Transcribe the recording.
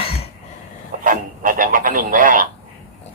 Pesan aja makan ini ya.